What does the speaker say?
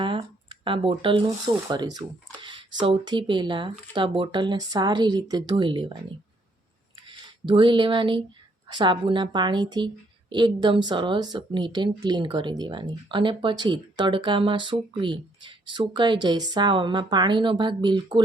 આ બોટલનું શું કરીશું? સૌથી પહેલાં તો આ બોટલને સારી રીતે ધોઈ લેવાની સાબુના પાણીથી એકદમ સરસ neat and clean કરી દેવાની અને પછી તડકામાં સૂકવી, સુકાઈ જાય સાવ, આમાં પાણીનો ભાગ બિલકુલ.